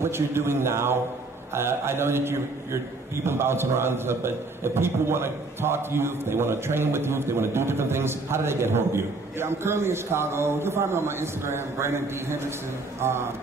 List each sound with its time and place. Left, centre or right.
0.0 s a man's voice: right